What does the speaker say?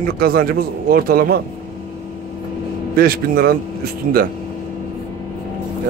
Günlük kazancımız ortalama 5000 liranın üstünde.